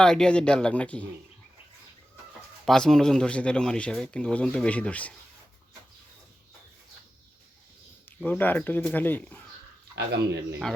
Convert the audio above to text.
Idea যে 1.5 লাখ নাকি? 5 মণ ওজন ধরছে তাহলে আমার হিসাবে, কিন্তু ওজন তো বেশি ধরছে গরুটা। আর একটু যদি খালি আগাম নেই।